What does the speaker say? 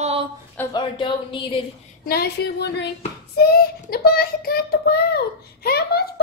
All of our dough needed. Now if you're wondering, see, the boy got the world. How much